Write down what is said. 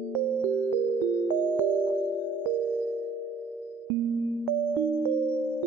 (no speech)